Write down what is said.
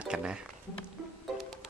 กันนะ